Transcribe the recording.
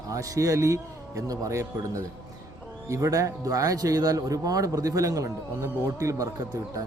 ആശി അലി എന്ന് പറയപ്പെടുന്നത്. ഇവിടെ ദുആ ചെയ്താൽ ഒരുപാട് പ്രതിഫലങ്ങളുണ്ട്. ഒന്ന്, ബോട്ടിൽ ബർക്കത്ത് കിട്ടാൻ.